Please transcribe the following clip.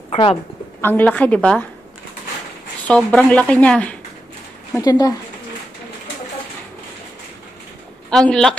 Crab. Ang laki, di ba? Sobrang laki niya. Maganda. Ang laki.